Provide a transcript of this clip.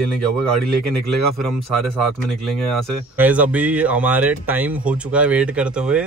लेने गया हुआ, गाड़ी लेके निकलेगा, फिर हम सारे साथ में निकलेंगे यहाँ से। गाइस अभी हमारे टाइम हो चुका है वेट करते हुए।